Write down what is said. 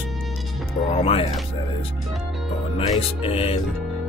Or all my apps, that is. Nice and